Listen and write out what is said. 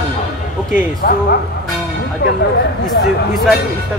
Okay, सो अभी हम लोग इस वाली।